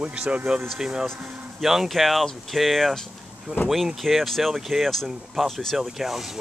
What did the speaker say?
Week or so ago, these females, young cows with calves. You want to wean the calves, sell the calves, and possibly sell the cows as well.